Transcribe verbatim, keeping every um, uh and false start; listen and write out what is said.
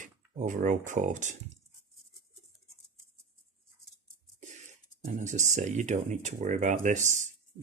overall coat. And as I say, you don't need to worry about this.